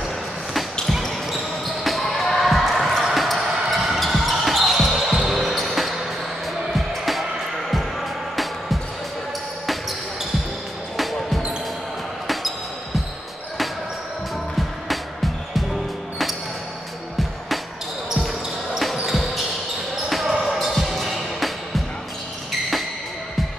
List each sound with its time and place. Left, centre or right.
1.8 s basketball bounce: centre
4.0 s basketball bounce: centre
5.0 s basketball bounce: centre
5.3 s basketball bounce: centre
6.7 s music: centre
11.0 s basketball bounce: centre
19.0 s basketball bounce: centre
20.6 s music: centre